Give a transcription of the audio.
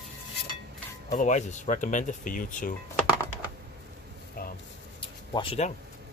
Otherwise, it's recommended for you to wash it down.